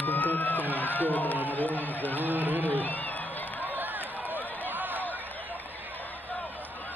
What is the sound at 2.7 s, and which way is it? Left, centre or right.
Speech, left.